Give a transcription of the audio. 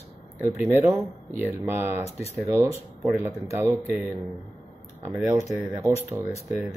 El primero, y el más triste de todos, por el atentado que a mediados de agosto de este